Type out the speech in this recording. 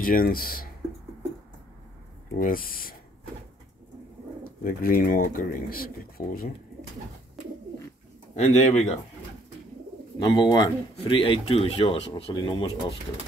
With the green marker rings. Kyk voor so. And there we go. Number 1, 382 is yours. Ons sal die nommers afskryf.